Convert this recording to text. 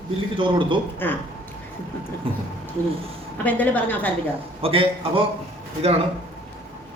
ബില്ലിക്ക് ചോറ് കൊടുത്തു. ആ, അപ്പൊ എന്തെങ്കിലും പറഞ്ഞ് അവസാനിപ്പിച്ചോ. ഓക്കെ, അപ്പോൾ ഇതാണ്.